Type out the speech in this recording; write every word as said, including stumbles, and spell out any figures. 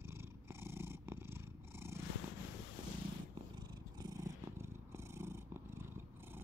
(no speech)